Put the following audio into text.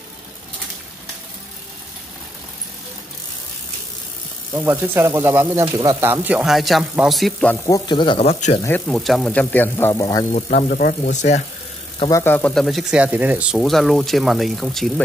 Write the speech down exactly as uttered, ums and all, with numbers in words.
Vâng, và chiếc xe đang có giá bán bên em chỉ có là tám triệu hai trăm, bao ship toàn quốc cho tất cả các bác, chuyển hết một trăm phần trăm tiền và bảo hành một năm cho các bác mua xe. Các bác quan tâm đến chiếc xe thì liên hệ số Zalo trên màn hình không chín bảy.